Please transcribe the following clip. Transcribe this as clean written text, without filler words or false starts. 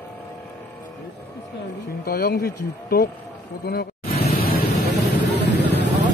Sing tayang si Jitok fotone.